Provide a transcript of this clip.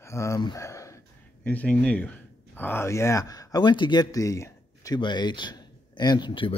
Anything new? Oh yeah, I went to get the 2x8s and some 2x.